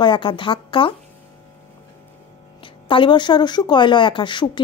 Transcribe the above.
আকার ধাক্কা, তালিবর্ষা রস্যু কয়লয় আকার শুক্লা।